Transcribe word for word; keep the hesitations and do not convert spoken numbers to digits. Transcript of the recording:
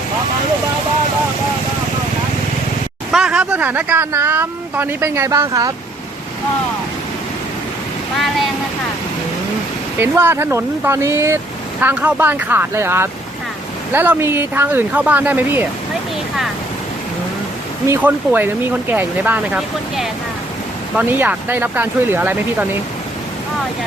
ป้าครับสถานการณ์น้ำตอนนี้เป็นไงบ้างครับ ก็มาแรงนะคะ เห็นว่าถนนตอนนี้ทางเข้าบ้านขาดเลยเหรอครับ ค่ะ แล้วเรามีทางอื่นเข้าบ้านได้ไหมพี่ ไม่มีค่ะ มีคนป่วยหรือมีคนแก่อยู่ในบ้านไหมครับ มีคนแก่ค่ะ ตอนนี้อยากได้รับการช่วยเหลืออะไรไหมพี่ตอนนี้ ก็อยาก